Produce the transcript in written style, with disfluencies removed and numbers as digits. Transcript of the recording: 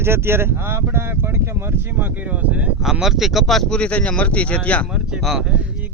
છે અત્યારે? હા, આપણે પડખે મરચીમાં કર્યો છે. આ મરચી કપાસ પૂરી થઈને મરચી છે ત્યાં. મરચી. હા. ઈ.